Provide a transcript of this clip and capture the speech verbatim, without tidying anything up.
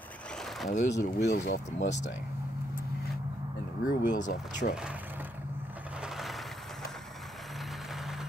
Now those are the wheels off the Mustang, and the rear wheels off the truck.